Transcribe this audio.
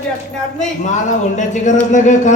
भेटणार नाही. मला हुंड्याची गरज नाही का?